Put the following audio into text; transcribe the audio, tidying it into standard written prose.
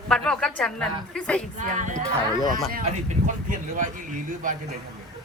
บัดบอกกับฉันนั่นคือใส่อีกเสียงหนึ่ง เขาเยอะมาก อันนี้เป็นคอนเทนต์หรือว่าอีหลีหรือว่าจะไหนครับเนี่ย